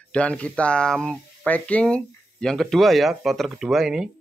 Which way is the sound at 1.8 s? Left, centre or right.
Centre.